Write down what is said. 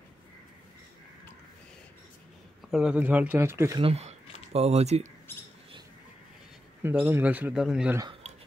কাল রাতে ঝাল চানাচুর খেলাম, পাও ভাজি, দারুণ ঝাল ছিল, দারুণ ঝাল।